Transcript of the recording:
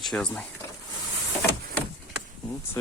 Величезний. Ну, це.